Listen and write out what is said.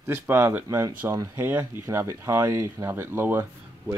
This bar that mounts on here, you can have it higher, you can have it lower.